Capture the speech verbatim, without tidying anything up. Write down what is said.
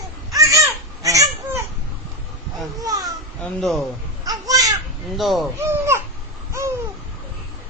ആ. ആ. എന്തോ എന്തോ?